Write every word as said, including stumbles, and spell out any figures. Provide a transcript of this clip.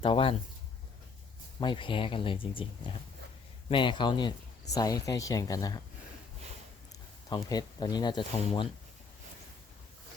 ตะวัน ไม่แพ้กันเลยจริงๆนะครับ แม่เขาเนี่ยไซส์ใกล้เคียงกันนะครับ ทองเพชรตอนนี้น่าจะทองม้วน